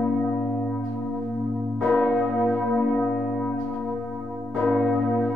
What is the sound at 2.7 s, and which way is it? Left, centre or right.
Music, centre.